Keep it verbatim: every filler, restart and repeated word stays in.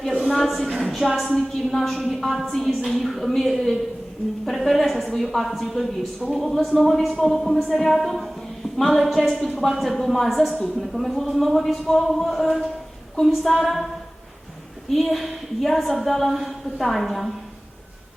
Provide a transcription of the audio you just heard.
п'ятнадцять учасників нашої акції, за їх ми е, перенесли свою акцію до Львівського обласного військового комісаріату. Мала честь спілкуватися двома заступниками головного військового е, комісара. І я завдала питання.